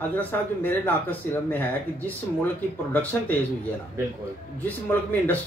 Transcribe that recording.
हजरत साहब, जो मेरे नाकस इल्म में है कि जिस मुल्क की प्रोडक्शन तेज हुई है ना, बिल्कुल, जिस मुल्क में इंडस्ट्री।